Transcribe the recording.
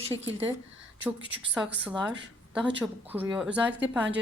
Şekilde çok küçük saksılar daha çabuk kuruyor. Özellikle pencere.